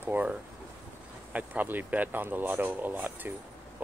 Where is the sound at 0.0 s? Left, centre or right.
Right.